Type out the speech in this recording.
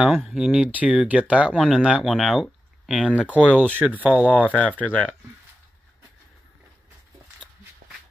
Now you need to get that one and that one out, and the coils should fall off after that.